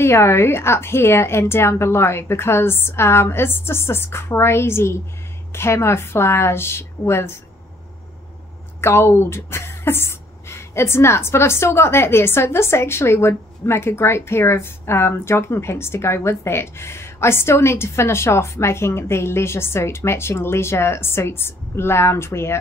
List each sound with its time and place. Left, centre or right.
0.0 s speech: left
8.8 s speech: left